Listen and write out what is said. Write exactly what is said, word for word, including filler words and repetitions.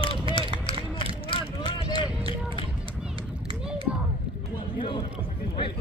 Seguimos jugando, dale.